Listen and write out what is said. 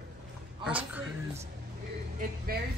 That's crazy. It's very.